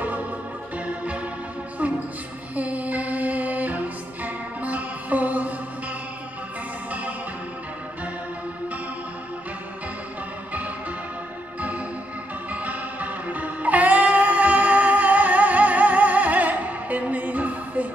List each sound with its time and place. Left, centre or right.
2.5 s music: right
12.6 s music: right